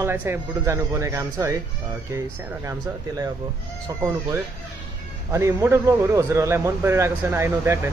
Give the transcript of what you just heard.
मलाई चाहिँ बुटोल जानुपर्ने काम छ है, केही सानो काम छ, त्यसलाई अब सकाउनु पर्यो। अनि मोटो ब्लगहरू हजुरहरूलाई मन परिरहेको छैन, I know that होइन।